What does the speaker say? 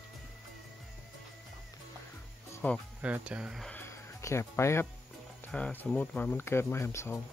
คอกอาจจะแคบไปครับ ถ้าสมมุติว่ามันเกิดมาแหมสอง